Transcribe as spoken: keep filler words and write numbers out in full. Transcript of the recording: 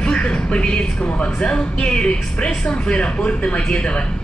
Выход к Павелецкому вокзалу и аэроэкспрессом в аэропорт Домодедово.